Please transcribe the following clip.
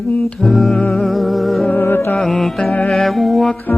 เธอตั้งแต่หัวค่